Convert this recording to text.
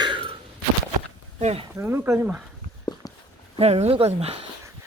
네, 이 정도까지만. 네, 이 정도까지만.